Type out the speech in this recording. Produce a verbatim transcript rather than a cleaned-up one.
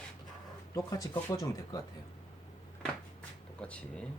똑같이 꺾어주면 될 것 같아요. 똑같이.